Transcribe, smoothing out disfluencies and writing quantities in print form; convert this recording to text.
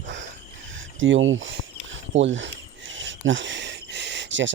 Ito yung pool na siya.